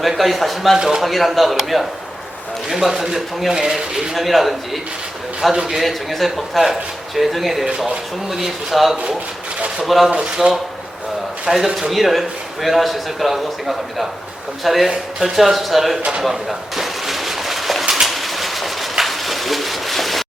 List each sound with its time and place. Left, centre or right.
0.0 s a man's voice: centre
0.8 s speech: centre
1.0 s a man's voice: centre
4.1 s a man's voice: centre
10.4 s speech: right
11.4 s a man's voice: centre
16.2 s a sound: centre